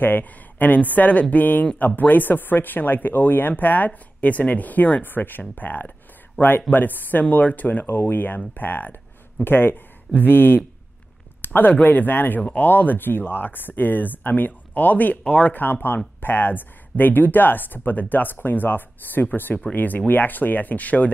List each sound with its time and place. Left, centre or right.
0.0 s speech: left
5.0 s speech: left
6.4 s speech: right
6.7 s speech: left
7.9 s speech: left